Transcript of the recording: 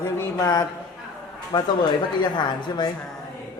เทวีมาเสวยพระกยาหารใช่ไหม ใช่